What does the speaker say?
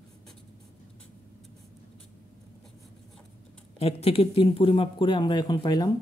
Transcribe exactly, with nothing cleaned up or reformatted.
এক থেকে তিন পরিমাপ করে আমরা এখন পাইলাম।